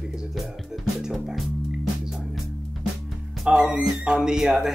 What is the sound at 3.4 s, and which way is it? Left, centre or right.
Speech, centre.